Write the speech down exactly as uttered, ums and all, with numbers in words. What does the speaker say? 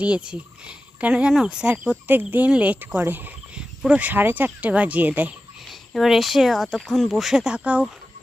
দিয়েছি। কেন জানো, স্যার প্রত্যেক দিন লেট করে, পুরো সাড়ে চারটে বাজিয়ে দেয়। এবার এসে অতক্ষণ বসে থাকাও।